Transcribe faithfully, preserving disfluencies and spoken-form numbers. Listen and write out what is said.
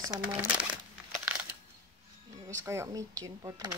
Sama ya wis kayak micin podo.